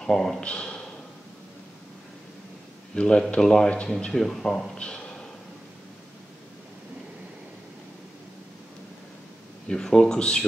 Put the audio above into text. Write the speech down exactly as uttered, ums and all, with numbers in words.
Heart. You let the light into your heart. You focus your